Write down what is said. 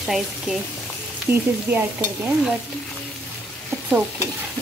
Size के pieces भी add कर दिए हैं, but it's okay.